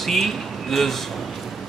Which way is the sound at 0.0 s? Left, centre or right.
Centre.